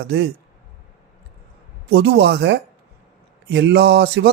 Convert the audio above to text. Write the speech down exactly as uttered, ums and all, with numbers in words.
பொதுவாக எல்லா சிவ.